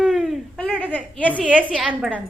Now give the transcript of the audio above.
ಅಲ್ಲಿ ನೋಡಿದೆ, AC AC ಅನ್ಬೇಡ.